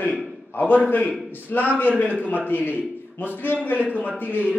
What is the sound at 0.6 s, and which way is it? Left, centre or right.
A man's voice, left.